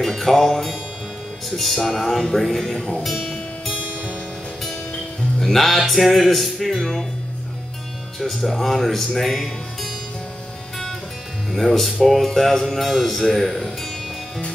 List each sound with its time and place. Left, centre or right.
0.0 s music: centre
3.8 s music: right
5.4 s speech: centre
8.2 s speech: centre
11.8 s speech: centre